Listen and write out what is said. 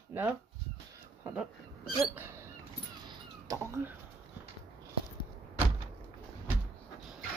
No. Hold up. Is it? Dog.